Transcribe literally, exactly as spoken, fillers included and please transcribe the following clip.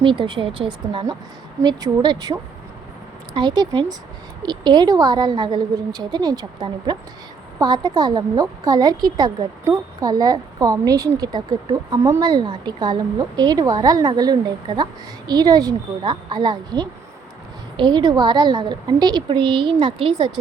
మీతో షేర్ చేసుకున్నాను, మీరు చూడొచ్చు. అయితే ఫ్రెండ్స్, ఈ ఏడు వారాల నగల గురించి అయితే నేను చెప్తాను ఇప్పుడు. పాతకాలంలో కలర్కి తగ్గట్టు, కలర్ కాంబినేషన్కి తగ్గట్టు అమ్మమ్మల నాటి కాలంలో ఏడు వారాల నగలు ఉండేవి కదా. ఈ రోజున కూడా అలాగే ఏడు వారాల నగలు అంటే ఇప్పుడు ఈ నక్లీస్ వచ్చి.